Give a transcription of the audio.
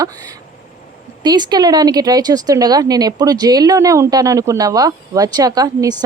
తీసుకెళ్ళడానికి ట్రై చేస్తుండగా నేను ఎప్పుడు జైల్లోనే ఉంటాననుకున్నావా? వచ్చాక నీ